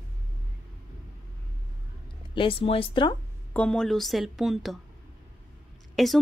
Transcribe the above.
Les muestro cómo luce el punto. Es un